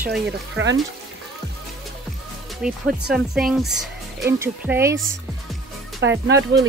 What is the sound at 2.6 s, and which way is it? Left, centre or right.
Speech, centre.